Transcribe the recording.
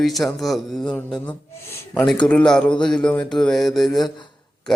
വീശാൻ സാധ്യതയുണ്ടെന്നും മണിക്കൂറിൽ 60 കിലോമീറ്റർ വേഗതയിൽ.